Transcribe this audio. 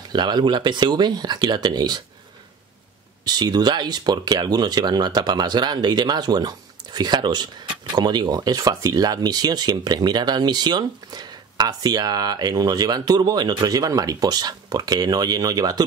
La válvula PCV, aquí la tenéis. Si dudáis, porque algunos llevan una tapa más grande y demás, bueno, fijaros, como digo, es fácil. La admisión siempre, mirar la admisión hacia, en unos llevan turbo, en otros llevan mariposa, porque no lleva turbo.